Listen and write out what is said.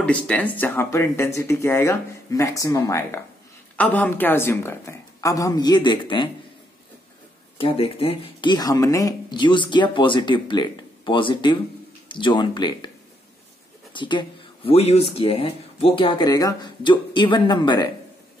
Distance जहां पर intensity क्या आएगा, मैक्सिमम आएगा। अब हम क्या अज्यूम करते हैं, अब हम ये देखते हैं, क्या देखते हैं कि हमने यूज किया positive plate, positive zone plate, ठीक है, वो यूज किया है। वो क्या करेगा, जो इवन नंबर है।